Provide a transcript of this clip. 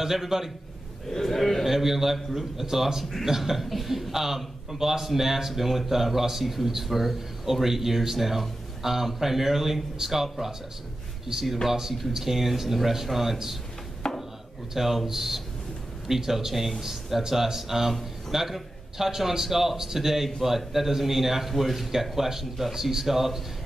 How's everybody? Yeah, we got a live group. That's awesome. From Boston, Mass. I've been with Raw Seafoods for over 8 years now. Primarily scallop processor. If you see the Raw Seafoods cans in the restaurants, hotels, retail chains, that's us. Not going to touch on scallops today, but that doesn't mean afterwards if you've got questions about sea scallops,